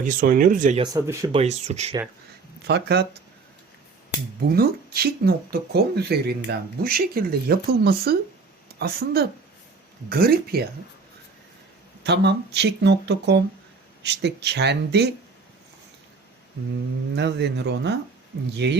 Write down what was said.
Bahis oynuyoruz ya, yasa dışı bahis suç yani. Fakat bunu kick.com üzerinden bu şekilde yapılması aslında garip ya. Tamam, kick.com işte kendi ne denir ona, yayın